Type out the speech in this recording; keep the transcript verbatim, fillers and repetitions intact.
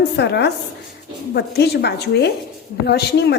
સરસ બધી જ બાજુએ બ્રશની.